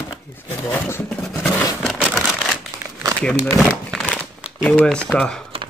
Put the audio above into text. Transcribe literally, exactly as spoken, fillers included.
इसका बॉक्स है, इसके अंदर एक ए ओ एस का।